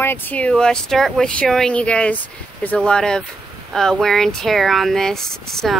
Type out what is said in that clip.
I wanted to start with showing you guys there's a lot of wear and tear on this.